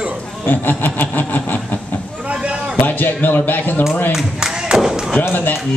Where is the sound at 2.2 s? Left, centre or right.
Right.